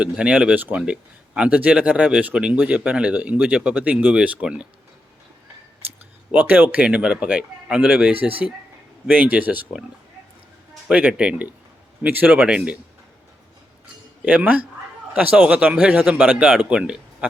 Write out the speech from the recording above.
ధనియాలు వేసుకోండి, అంత జీలకర్ర వేసుకోండి. ఇంగు చెప్పానో లేదో, ఇంగు చెప్పకపోతే ఇంగు వేసుకోండి. ఒకే ఒకే ఎండు మిరపకాయ అందులో వేసేసి వేయించేసేసుకోండి. పొయ్యి కట్టేయండి, మిక్సీలో పడేయండి. ఏమ్మా కాస్త ఒక 90% బరగ్గా ఆడుకోండి.